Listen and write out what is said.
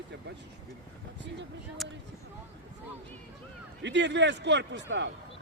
Бачиш, він. Іди, дивись, корпус став.